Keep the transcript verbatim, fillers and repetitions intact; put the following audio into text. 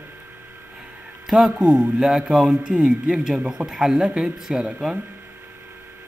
تاکو لە accounting یەک جار بە خۆت حل نەکەیت پرسیارەکان.